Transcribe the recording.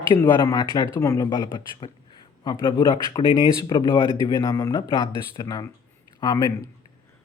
వాక్యం ద్వారా మాట్లాడుతూ మమ్మల్ని బలపరచమని మా ప్రభు రక్షకుడైన యేసు ప్రభుల వారి దివ్యనామంన ప్రార్థిస్తున్నాను. ఆమెన్.